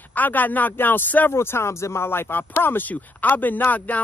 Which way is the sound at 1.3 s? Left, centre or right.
Left.